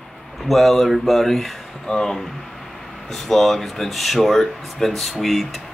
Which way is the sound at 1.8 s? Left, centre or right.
Centre.